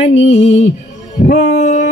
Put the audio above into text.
नी हो।